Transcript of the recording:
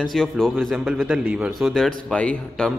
Of lobe resemble with the liver, so that's why termed.